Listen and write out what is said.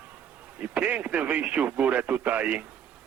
I pięknym wyjściu w górę tutaj.